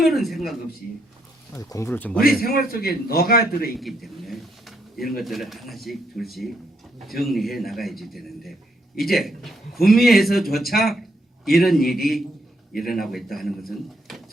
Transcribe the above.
아무런 생각 없이 우리 공부를 좀 많이 생활 속에 녹아들어 있기 때문에 이런 것들을 하나씩 둘씩 정리해 나가야지 되는데 이제 구미에서조차 이런 일이 일어나고 있다 하는 것은.